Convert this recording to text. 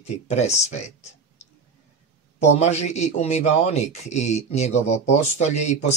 Presvet. Pomaži i umivaonik i njegovo postolje i.